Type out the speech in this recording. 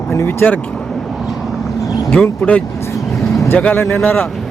आणि विचार घेऊन पुढे जगाला नेणारा.